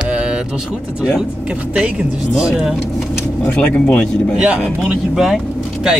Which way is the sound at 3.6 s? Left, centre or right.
Centre.